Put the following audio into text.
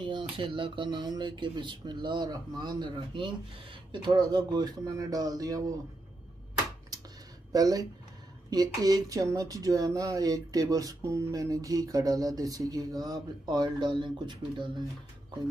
यहाँ से अल्लाह का नाम लेके बिस्मिल्लाह रहमान रहीम। ये थोड़ा सा गोश्त मैंने डाल दिया वो पहले। ये एक चम्मच जो है ना, 1 टेबल स्पून मैंने घी का डाला, देसी घी का। आप ऑयल डालें, कुछ भी डालें, कोई।